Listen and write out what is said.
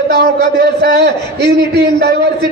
नेताओं का देश है, unity in diversity.